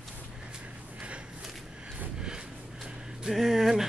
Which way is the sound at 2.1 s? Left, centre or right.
Right.